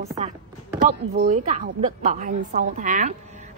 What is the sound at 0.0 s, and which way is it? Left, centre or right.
A woman's voice, centre.